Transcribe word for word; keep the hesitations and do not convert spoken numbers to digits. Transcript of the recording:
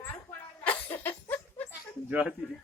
Jyothi.